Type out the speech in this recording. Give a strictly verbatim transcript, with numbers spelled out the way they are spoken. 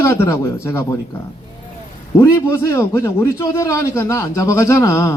가더라고요. 제가 보니까. 우리 보세요. 그냥 우리 쪼대로 하니까 나 안 잡아가잖아.